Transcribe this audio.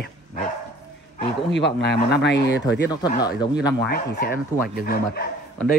Đấy. Thì cũng hy vọng là một năm nay thời tiết nó thuận lợi giống như năm ngoái thì sẽ thu hoạch được nhiều mật. Còn đây.